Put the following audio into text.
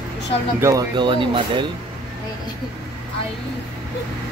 Social na Gawa-gawa ni Madel. Ay.